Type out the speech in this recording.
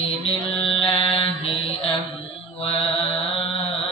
الله أمواتا.